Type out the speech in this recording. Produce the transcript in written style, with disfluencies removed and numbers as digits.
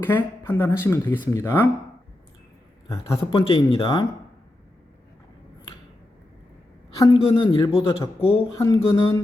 이렇게 판단하시면 되겠습니다. 자, 다섯 번째입니다. 한 근은 1보다 작고 한 근은